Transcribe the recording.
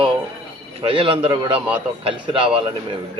ప్రజలందరూ కూడా మాతో కలిసి రావాలని మేము.